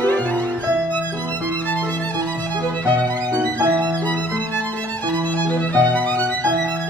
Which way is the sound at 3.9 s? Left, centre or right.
Left.